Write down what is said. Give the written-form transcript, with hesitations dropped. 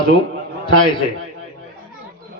શું થાય છે.